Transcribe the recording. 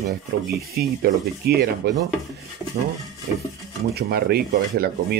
Nuestro guisito, lo que quieran, pues, ¿no? ¿No? Es mucho más rico a veces la comida.